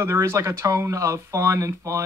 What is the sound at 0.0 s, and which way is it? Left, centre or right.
Speech, right.